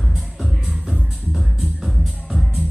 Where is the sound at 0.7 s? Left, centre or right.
Centre.